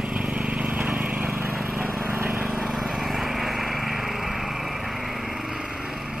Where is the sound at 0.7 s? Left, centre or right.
Right.